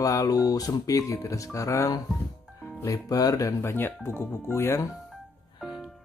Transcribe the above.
Terlalu sempit gitu, dan sekarang lebar dan banyak buku-buku yang.